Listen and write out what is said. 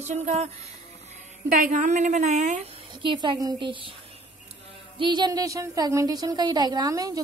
का डायग्राम मैंने बनाया है कि fragmentation, regeneration, fragmentation का ये डायग्राम है जो।